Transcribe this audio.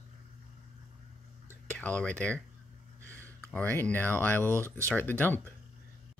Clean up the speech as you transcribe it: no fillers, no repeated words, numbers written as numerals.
Cowl right there. Alright, now I will start the dump.